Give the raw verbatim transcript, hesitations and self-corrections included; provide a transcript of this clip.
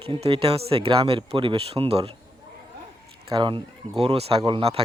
কিন্তু এটা হচ্ছে গ্রামের পরিবেশ সুন্দর, কারণ গরু ছাগল না থাক।